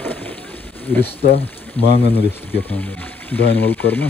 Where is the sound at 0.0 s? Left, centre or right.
Centre.